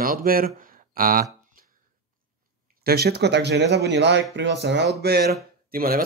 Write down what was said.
Na odber a to je všetko, takže nezabudni like, prihlás sa na odber, ty ma.